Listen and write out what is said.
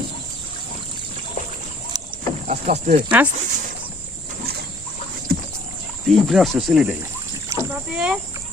আস্তে আস্তে। আস্তে। পিঁপড়ে আসছে ছেলেটাই। বাপে।